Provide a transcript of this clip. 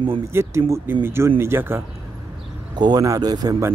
Mo mi ƴetti mbuɗɗi mi jonni jaka ko wonaa ɗo e femban.